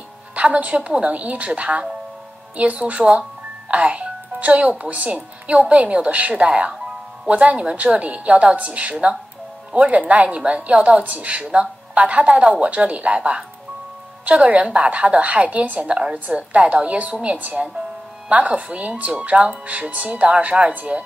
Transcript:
他们却不能医治他。耶稣说：“哎，这又不信又悖谬的世代啊！我在你们这里要到几时呢？我忍耐你们要到几时呢？把他带到我这里来吧。”这个人把他的害癫痫的儿子带到耶稣面前。马可福音9章17到22节。